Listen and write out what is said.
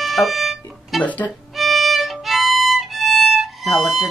Oh, lift it. Now lift it.